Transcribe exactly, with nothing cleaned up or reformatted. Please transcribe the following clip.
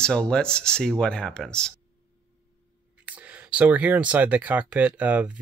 So let's see what happens. So we're here inside the cockpit of